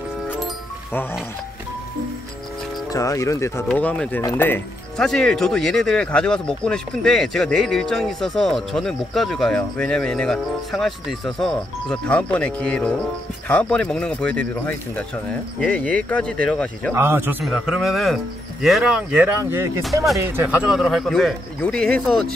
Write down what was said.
와. 자, 이런 데 다 넣어가면 되는데, 사실 저도 얘네들 가져가서 먹고는 싶은데 제가 내일 일정이 있어서 저는 못 가져가요. 왜냐면 얘네가 상할 수도 있어서. 그래서 다음번에 기회로 다음번에 먹는 거 보여드리도록 하겠습니다. 저는 얘까지 데려가시죠. 아, 좋습니다. 그러면은 얘랑 얘랑 얘 이렇게 세 마리 제가 가져가도록 할 건데, 요리해서.